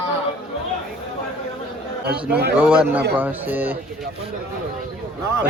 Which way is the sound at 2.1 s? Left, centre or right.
Centre.